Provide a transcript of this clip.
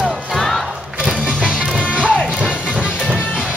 嘿。